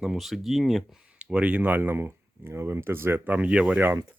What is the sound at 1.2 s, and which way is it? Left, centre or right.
Speech, centre.